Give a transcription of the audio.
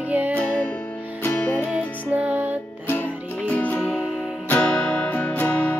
Again, but it's not that easy.